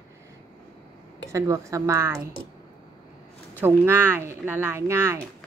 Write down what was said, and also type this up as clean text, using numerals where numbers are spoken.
สะดวกสบาย ชงง่ายละลายง่าย